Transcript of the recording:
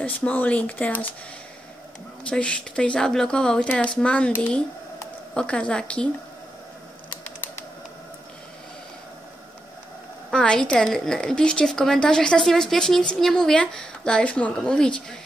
Smalling teraz coś tutaj zablokował i teraz Mandy Okazaki. A i ten, piszcie w komentarzach, teraz niebezpiecznie nic nie mówię, ale już mogę mówić.